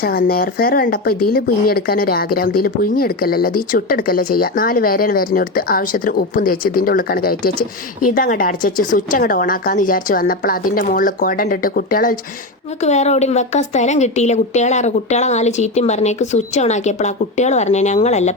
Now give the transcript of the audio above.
വന്ന air fair കണ്ടപ്പോൾ ഇതിൽ പുഴുങ്ങിയെടുക്കാൻ ഒരാഗ്രഹം. ഇതിൽ പുഴുങ്ങിയെടുക്കലല്ലോ, ഇത് ചുട്ടെടുക്കല്ലേ ചെയ്യുക. നാല് വേരൻ വരഞ്ഞെടുത്ത് ആവശ്യത്തിന് ഉപ്പും തേച്ച് ഇതിന്റെ ഉള്ളിലേക്കാണ് കയറ്റി വെച്ച് ഇതങ്ങോട്ട് അടച്ചു സ്വിച്ച് അങ്ങോട്ട് ഓണാക്കാന്ന് വിചാരിച്ച് വന്നപ്പോൾ അതിന്റെ മുകളിൽ കൊടണ്ടിട്ട് കുട്ടികളെ നിങ്ങൾക്ക് വേറെ എവിടെയും വെക്കാൻ സ്ഥലം കിട്ടിയില്ല. കുട്ടികളെ നാല് ചീത്തയും പറഞ്ഞേക്ക് സ്വിച്ച് ഓണാക്കിയപ്പോൾ ആ കുട്ടികൾ പറഞ്ഞ ഞങ്ങളല്ല.